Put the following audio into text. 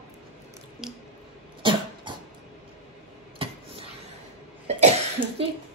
See?